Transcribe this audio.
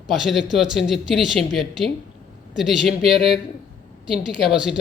পাশে দেখতে পাচ্ছেন যে 30 এম্পিয়ারটি, 30 এম্পিয়ারের তিনটি ক্যাপাসিটার।